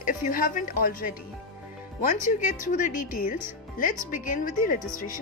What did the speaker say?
if you haven't already. Once you get through the details, let's begin with the registration.